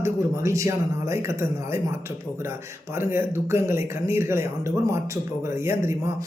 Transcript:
ஒரு மகிழ்ச்சியான நாளாய் கர்த்தர் இந்த நாளை மாற்றப் போகிறார். பாருங்க, துக்கங்களை கண்ணீர்களை ஆண்டவர் மாற்றப் போகிறார். ஏன் தெரியுமா?